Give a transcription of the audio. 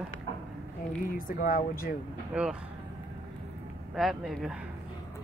And you used to go out with you. Ugh. That nigga.